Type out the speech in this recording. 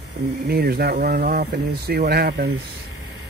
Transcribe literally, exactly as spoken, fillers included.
The meter's not running off, and you see what happens.